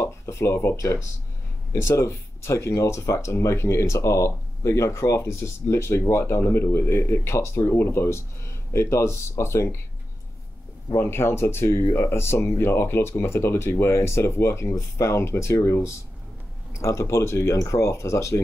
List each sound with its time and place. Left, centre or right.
0.0 s speech: left
11.0 s speech: left